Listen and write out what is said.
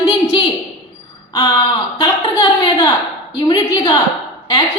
స్పందించి కలెక్టర్ గారి మీద ఇమీడియట్లీగా యాక్షన్.